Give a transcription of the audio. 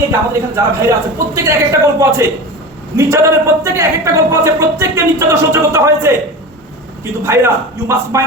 আমাদের এখানে যারা ভাইরা আছে, প্রত্যেকের এক একটা গল্প আছে, নির্যাতনের প্রত্যেকের এক একটা গল্প আছে, প্রত্যেককে নির্যাতন সহ্য করতে হয়েছে। কিন্তু ভাইরা, you must mind.